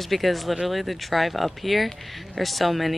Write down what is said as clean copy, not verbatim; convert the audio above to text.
Because literally the drive up here, there's so many.